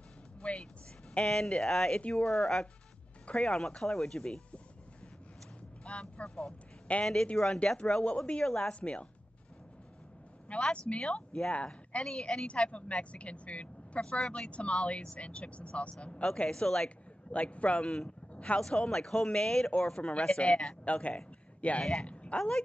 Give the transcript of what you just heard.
Weights. And if you were a crayon, what color would you be? Purple. And if you were on death row, what would be your last meal? My last meal? Yeah. Any type of Mexican food, preferably tamales and chips and salsa. Okay, so like from house home, like homemade, or from a restaurant? Yeah. Okay. Yeah. Yeah. I like